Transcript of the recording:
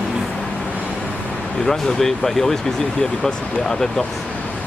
He runs away, but he always visits here because there are other dogs.